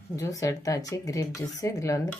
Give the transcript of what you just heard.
Juice எடுத்தாச்சு, grape juice. இதில் வந்து